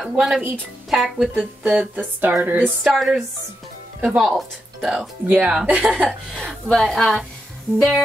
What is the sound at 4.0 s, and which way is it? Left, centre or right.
Speech, centre.